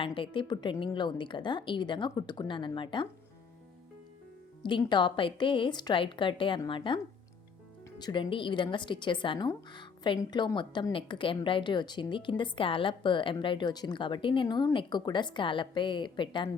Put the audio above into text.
Pant అయితే ఇప్పుడు ట్రెండింగ్లో ఉంది కదా, ఈ విధంగా కుట్టుకున్నాను అనమాట. దీని టాప్ అయితే స్ట్రైట్ కట్టే అనమాట. చూడండి, ఈ విధంగా స్టిచ్ చేశాను. ఫ్రంట్లో మొత్తం నెక్కి ఎంబ్రాయిడరీ వచ్చింది, కింద స్కాలప్ ఎంబ్రాయిడరీ వచ్చింది కాబట్టి నేను నెక్ కూడా స్కాలపే పెట్టాను.